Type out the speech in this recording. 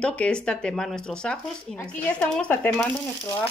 Que es tatemar nuestros ajos. Y aquí ya estamos tatemando nuestro ajo.